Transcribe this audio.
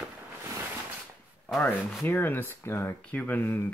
Alright, and here in this Cuban